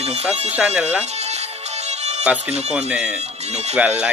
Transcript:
Nou sa sou chanèl la, paske nou konnen nou pral.